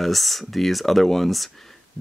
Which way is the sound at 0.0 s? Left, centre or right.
Centre.